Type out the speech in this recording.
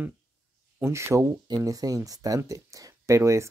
un show en ese instante. Pero es